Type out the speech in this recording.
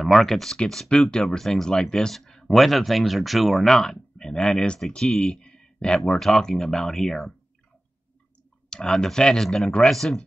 The markets get spooked over things like this, whether things are true or not. And that is the key that we're talking about here. The Fed has been aggressive.